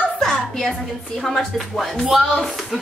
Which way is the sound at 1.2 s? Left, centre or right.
Centre.